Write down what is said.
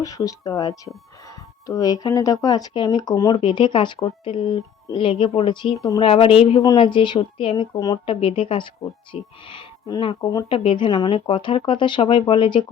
সুস্থ আছো। তো এখানে দেখো আজকে আমি কোমর বেঁধে কাজ করতে লেগে পড়েছি। তোমরা আবার এই ভেবো না যে সত্যি আমি কোমরটা বেঁধে কাজ করছি। না, কোমরটা বেঁধে না, মানে কথার কথা সবাই বলে যে।